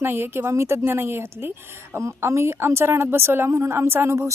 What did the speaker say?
नाही आहे किंवा मी तज्ज्ञ नाही आहे ह्यातली. आम्ही आमच्या रानात बसवला म्हणून आमचा अनुभव.